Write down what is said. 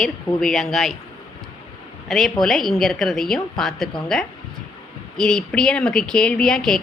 கூவிளங்காய். அதே போல் இங்கே இருக்கிறதையும் பார்த்துக்கோங்க. இது இப்படியே நமக்கு கேள்வியாக கேட்க.